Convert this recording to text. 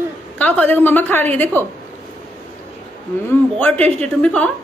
खाओ खाओ, देखो मम्मा खा रही है, देखो। बहुत टेस्टी, तुम भी खाओ।